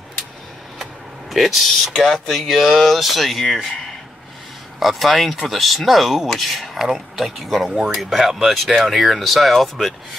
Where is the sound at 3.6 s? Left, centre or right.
Centre.